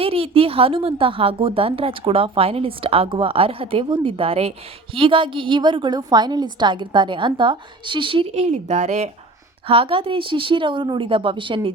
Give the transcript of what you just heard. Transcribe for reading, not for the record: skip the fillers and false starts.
ರೀತಿ ಹನುಮಂತ ಹಾಗೂ ಧನ್ರಾಜ್ ಕೂಡ ಫೈನಲಿಸ್ಟ್ ಆಗುವ ಅರ್ಹತೆ ಹೊಂದಿದ್ದಾರೆ. ಹೀಗಾಗಿ ಇವರುಗಳು ಫೈನಲಿಸ್ಟ್ ಆಗಿರ್ತಾರೆ ಅಂತ ಶಿಶಿರ್ ಹೇಳಿದ್ದಾರೆ. ಹಾಗಾದ್ರೆ ಶಿಶಿರ್ ಅವರು ನುಡಿದ ಭವಿಷ್ಯ.